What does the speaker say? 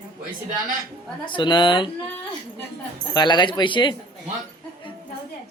पैसे द्या ना. सोनम, काय लागायचे पैसे? मग.